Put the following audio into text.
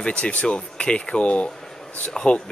Innovative sort of kick or hook.